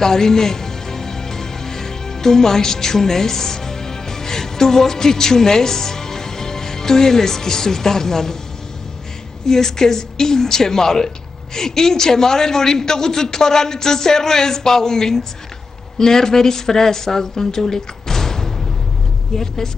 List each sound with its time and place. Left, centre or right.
0.0 s music: centre
9.5 s a man's voice: centre